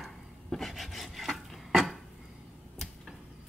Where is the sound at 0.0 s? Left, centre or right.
Centre.